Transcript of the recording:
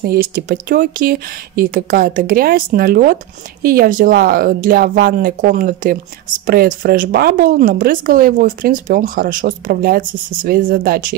Есть и потеки, и какая-то грязь, налет. И я взяла для ванной комнаты спрей от Fresh Bubble, набрызгала его, и в принципе он хорошо справляется со своей задачей.